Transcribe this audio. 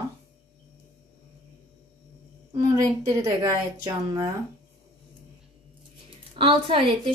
Bunun renkleri de gayet canlı. 6 adet de